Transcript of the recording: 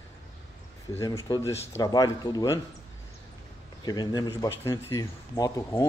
Fizemos todo esse trabalho todo ano, porque vendemos bastante moto Honda.